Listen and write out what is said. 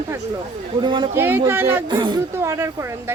থাকলো। পরিমাণে কম বলতে যেটা লাগবে দ্রুত অর্ডার করেন।